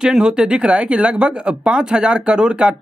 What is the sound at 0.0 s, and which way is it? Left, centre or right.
Speech, centre.